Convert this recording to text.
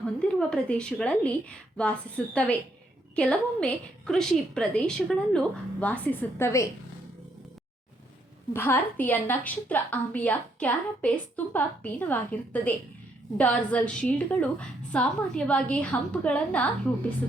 ಹೊಂದಿರುವ ಪ್ರದೇಶಗಳಲ್ಲಿ ವಾಸಿಸುತ್ತವೆ. ಕೆಲವೊಮ್ಮೆ ಕೃಷಿ ಪ್ರದೇಶಗಳಲ್ಲೂ ವಾಸಿಸುತ್ತವೆ. ಭಾರತೀಯ ನಕ್ಷತ್ರ ಆಮೆಯ ಕ್ಯಾರಪೇಸ್ ತುಂಬ ಪೀನವಾಗಿರುತ್ತದೆ. ಡಾರ್ಸಲ್ ಶೀಲ್ಡ್ಗಳು ಸಾಮಾನ್ಯವಾಗಿ ಹಂಪ್ಗಳನ್ನು ರೂಪಿಸುತ್ತವೆ.